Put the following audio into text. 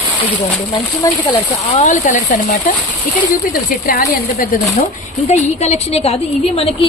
ఇదిగోండి, మంచి మంచి colours, all colours అన్నమాట. ఇక్కడ చూపిస్తారు ట్రాలీ ఎంత పెద్దది ఉందో. ఇంకా ఈ కలెక్షనే కాదు, ఇవి మనకి.